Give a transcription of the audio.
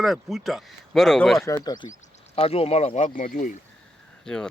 ફૂટા. બરોબર. દવા છાંટ્યાથી. આ જો મારા ભાગમાં જોઈ. જો.